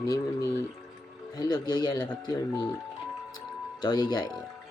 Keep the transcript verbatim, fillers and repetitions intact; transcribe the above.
นี้มันมี ให้เลือกเยอะแยะเลยครับ ที่มันมี จอใหญ่ๆ